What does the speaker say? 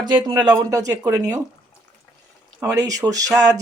যে তোমরা লবণটাও চেক করে নিও। আমার এই সর্ষা।